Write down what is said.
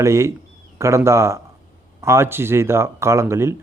வேலையை கடந்த ஆட்சி செய்த காலங்களில்.